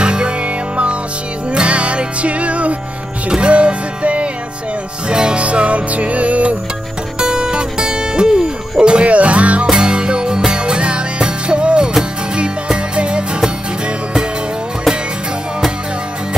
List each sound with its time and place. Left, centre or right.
0.0 s music: right
7.2 s music: centre
9.0 s music: right
9.7 s music: centre